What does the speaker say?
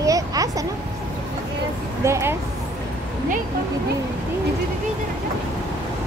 Asa na? DS.